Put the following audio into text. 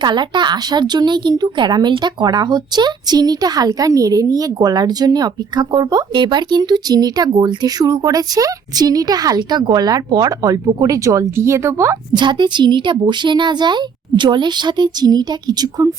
কালারটা আসার জন্যই কিন্তু ক্যারামেলটা করা হচ্ছে। চিনিটা হালকা নেড়ে নিয়ে গলার জন্য অপেক্ষা করব। এবার কিন্তু চিনিটা গলতে শুরু করেছে। চিনিটা হালকা গলার পর অল্প করে জল দিয়ে দেবো, যাতে চিনিটা বসে না যায়। জলের সাথে চিনিটা কিছুক্ষণ